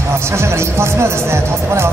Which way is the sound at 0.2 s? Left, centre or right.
Right.